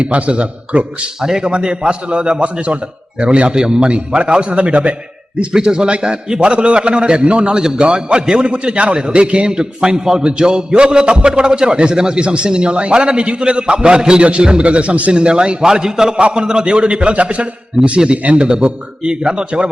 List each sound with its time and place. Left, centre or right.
0.0 s a man's voice: right
1.2 s a man's voice: centre; by 4.9 s right
5.4 s a man's voice: right
15.1 s a man's voice: right